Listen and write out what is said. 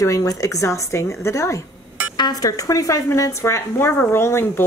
Doing with exhausting the dye. After 25 minutes, we're at more of a rolling boil.